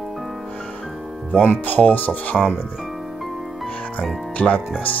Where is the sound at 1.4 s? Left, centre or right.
Left.